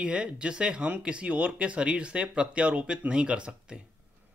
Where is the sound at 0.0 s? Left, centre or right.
Centre.